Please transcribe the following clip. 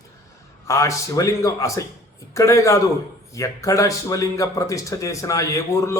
ఆ శివలింగం అసలు ఇక్కడే కాదు, ఎక్కడ శివలింగ ప్రతిష్ఠ చేసినా, ఏ ఊర్లో.